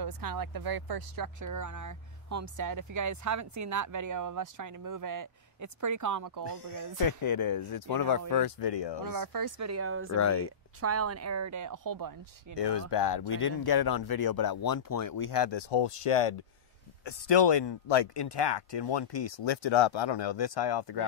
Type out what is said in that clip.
It was kind of like the very first structure on our homestead. If you guys haven't seen that video of us trying to move it, it's pretty comical because it is. It's one of our first videos. One of our first videos. Right. We trial and errored it a whole bunch. You know, it was bad. We didn't get it on video, but at one point we had this whole shed still in, like, intact in one piece, lifted up, I don't know, this high off the ground.